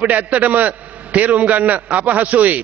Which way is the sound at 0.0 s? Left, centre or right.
Right.